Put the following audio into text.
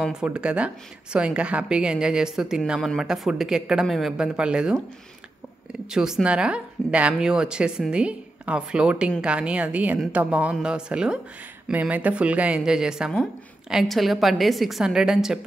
Home food కదా, so ఇంకా హ్యాపీగా ఎంజాయ్ చేస్తూ తిన్నామన్నమాట. ఫుడ్కి ఎక్కడ మేము ఇబ్బంది పడలేదు. చూస్తున్నారా, డ్యామ్ వ్యూ వచ్చేసింది. ఆ ఫ్లోటింగ్ కానీ అది ఎంత బాగుందో అసలు. మేమైతే ఫుల్గా ఎంజాయ్ చేసాము. యాక్చువల్గా పర్ డే 600 అని చెప్పారు.